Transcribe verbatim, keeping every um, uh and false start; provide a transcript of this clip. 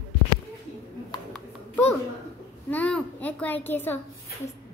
Pula. Não, é claro que só.